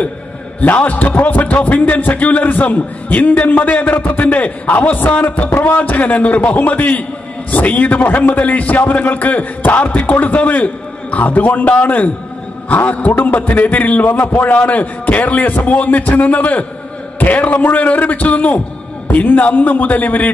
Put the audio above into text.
Last prophet of Indian secularism, Indian മതേതരത്വത്തിന്റെ അവസാനത്തെ പ്രവാചകൻ എന്നൊരു ബഹുമതി സയ്യിദ് മുഹമ്മദ് അലി ശിഹാബ് തങ്ങൾക്ക് ചാർത്തിക്കൊടുത്തത് അതുകൊണ്ടാണ്. ആ കുടുംബത്തിനെതിരിൽ വന്നപ്പോഴാണ് കേരളീയ സമൂഹം ഒന്നിച്ചു നിന്നത്. കേരളം മുഴുവൻ ഒരുമിച്ച് നിന്നു. പിന്നെ അന്ന് മുതൽ ഇവർ